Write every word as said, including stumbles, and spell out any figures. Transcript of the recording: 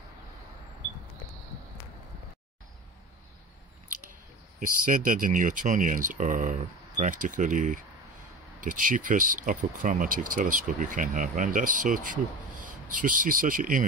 It's said that the Newtonians are practically the cheapest apochromatic telescope you can have, and that's so true. To see such an image.